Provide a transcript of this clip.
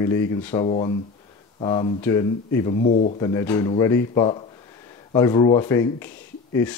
League and so on, doing even more than they're doing already. But overall, I think it's